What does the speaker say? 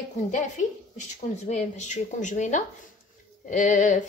يكون دافي باش تكون زوين، باش تجيكم زوينة.